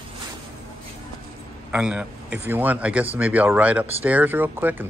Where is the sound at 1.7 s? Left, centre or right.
Centre.